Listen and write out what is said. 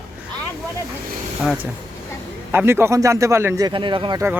আচ্ছা, আপনি কখন জানতে পারলেন যে এখানে এরকম একটা?